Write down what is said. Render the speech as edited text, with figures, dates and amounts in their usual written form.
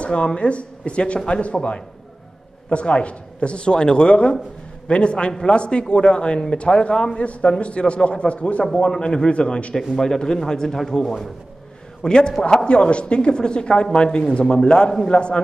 Rahmen ist, ist jetzt schon alles vorbei. Das reicht. Das ist so eine Röhre. Wenn es ein Plastik- oder ein Metallrahmen ist, dann müsst ihr das Loch etwas größer bohren und eine Hülse reinstecken, weil da drin halt sind halt Hohlräume. Und jetzt habt ihr eure Stinkeflüssigkeit, meinetwegen in so einem Marmeladenglas.